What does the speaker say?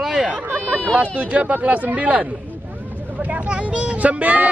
Ya? Kelas 7 apa kelas 9? 9.